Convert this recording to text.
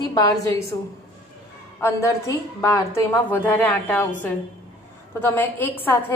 બહાર જઈશું, અંદરથી બહાર, તો એમાં વધારે આટા આવશે. તો તમે એક સાથે.